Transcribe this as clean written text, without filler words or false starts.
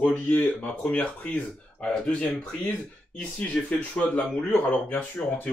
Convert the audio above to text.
Relier ma première prise à la deuxième prise. Ici, j'ai fait le choix de la moulure. Alors bien sûr, en théorie,